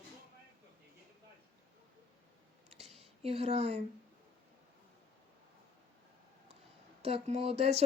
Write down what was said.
І граємо. Так, молодець.